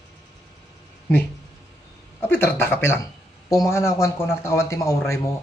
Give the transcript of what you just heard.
Ni, apay tarta ka pilang. Pumanawan kunak ta awan ti mauray mo.